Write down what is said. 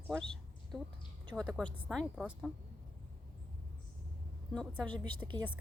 Також тут, чого також не знаю, просто. Ну, це вже більш таки яскравий.